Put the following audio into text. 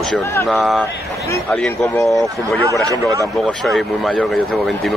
Alguien como yo, por ejemplo, que tampoco soy muy mayor, que yo tengo 29.